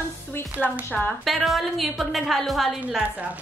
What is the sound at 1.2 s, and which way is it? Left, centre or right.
A woman's voice, centre.